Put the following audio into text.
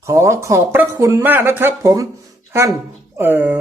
ขอขอบพระคุณมากนะครับผมท่าน